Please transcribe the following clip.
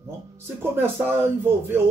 Bom, se começar a envolver